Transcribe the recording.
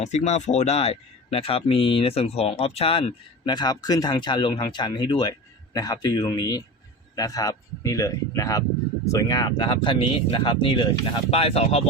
Sigma 4 ได้นะครับ มีในส่วนของ option นะครับ ขึ้นทางชันลงทางชันให้ด้วยนะครับ จะอยู่ตรงนี้ นะครับ นี่เลยนะครับ สวยงามนะครับคันนี้นะครับนี่เลยนะครับ ป้ายสคบ.